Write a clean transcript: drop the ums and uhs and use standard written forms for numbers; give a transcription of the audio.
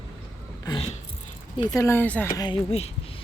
Dito lang yan sa highway.